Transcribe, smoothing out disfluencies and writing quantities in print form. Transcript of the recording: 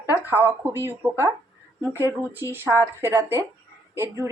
খাওয়া খুবই উপকার, মুখের রুচি স্বাদ ফেরাতে এর জুড়ি।